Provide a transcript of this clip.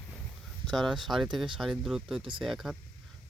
চারা সারি থেকে সারির দূরত্ব হইতেছে 1 হাত।